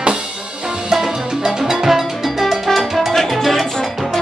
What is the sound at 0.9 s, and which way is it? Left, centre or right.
Music, centre.